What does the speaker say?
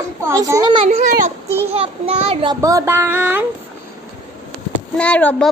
इसमें मनहा रखती है अपना रबर बैंड, अपना रबर।